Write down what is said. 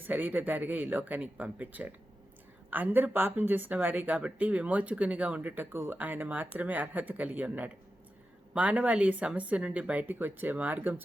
శరీరధారిగా ఈ లోకానికి పంపించాడు. అందరూ పాపం చేసిన వారే కాబట్టి విమోచకునిగా ఉండుటకు ఆయన మాత్రమే అర్హత కలిగి ఉన్నాడు. మానవాళి ఈ సమస్య నుండి బయటికి వచ్చే మార్గం.